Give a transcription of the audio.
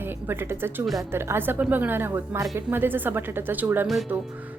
बटाट्याचा चिवडा. तर आज आपण बघणार आहोत मार्केटमध्ये जसा बटाट्याचा चिवडा मिळतो.